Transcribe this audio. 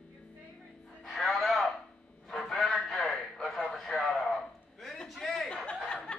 Shout out for Ben and Jay. Let's have a shout out. Ben and Jay.